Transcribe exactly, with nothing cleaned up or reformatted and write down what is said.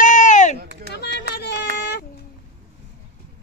Come on, Roddy.